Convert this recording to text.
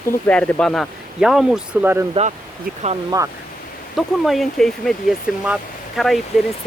Mutluluk verdi bana yağmur sularında yıkanmak. Dokunmayın keyfime diyesim var. Karayiplerin.